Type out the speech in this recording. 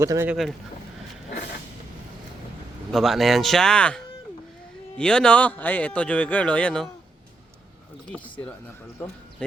Gutom na, Joker. Baba na yan siya. Yun oh. Ay, ito Joey Girl oh. Yan oh. Ay, sira na pala to.